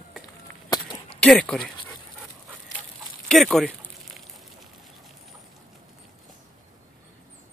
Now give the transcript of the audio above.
Get it, Cody. Get it, Cody.